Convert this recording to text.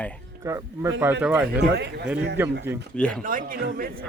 ก็ไม่ไปแต่ว่าเห็นแล้วเห็นเยี่ยมจริง เยี่ยม 100 กิโลเมตร.